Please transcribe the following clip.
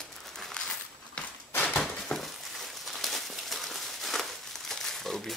Bobby.